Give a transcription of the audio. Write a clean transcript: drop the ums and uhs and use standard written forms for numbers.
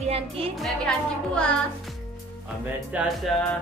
विहान की, मैं विहान की बुआ और मैं चाचा।